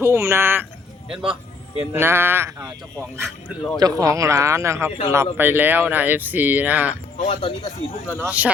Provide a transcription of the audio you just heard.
ทุ่มนะ เห็นบ่เห็น นะฮะ เจ้าของร้านรอ เจ้าของร้านนะครับ หลับไปแล้วนะ FC นะฮะ เพราะว่าตอนนี้ก็4 ทุ่มแล้วเนาะ ใช่